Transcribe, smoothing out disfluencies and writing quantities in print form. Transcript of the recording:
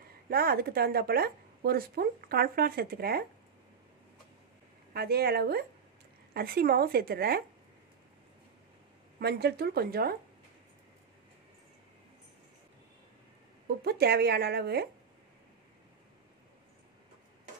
நான் அதுக்கு தகுந்தாப்போல் ஒரு ஸ்பூன் கார்ன்ஃப்ளவர் சேர்த்துக்கிறேன். அதே அளவு அரிசி மாவும் சேர்த்துடுறேன். மஞ்சள் தூள் கொஞ்சம், உப்பு தேவையான அளவு.